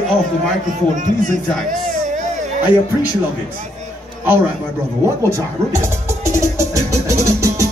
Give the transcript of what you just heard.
Off the microphone, please and thanks. I appreciate of it. All right, my brother, one more time. Ready?